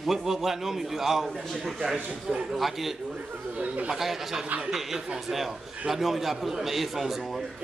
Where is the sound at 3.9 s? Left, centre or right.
Centre.